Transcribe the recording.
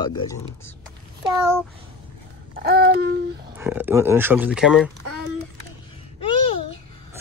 Gudgeons. So, You want to show them to the camera? Me.